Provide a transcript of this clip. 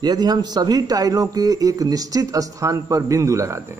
यदि हम सभी टाइलों के एक निश्चित स्थान पर बिंदु लगा दें।